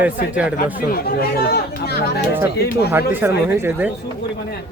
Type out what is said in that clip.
City হাটে দর্শক দেখেন, সব কিন্তু হাড্ডিসার মহিষ এই যে।